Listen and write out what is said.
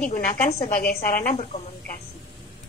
Digunakan sebagai sarana berkomunikasi.